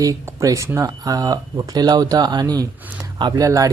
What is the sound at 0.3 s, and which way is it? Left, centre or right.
Speech, right.